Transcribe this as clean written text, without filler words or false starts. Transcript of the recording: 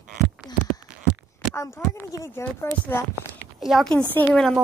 I'm probably gonna get a GoPro so that y'all can see when I'm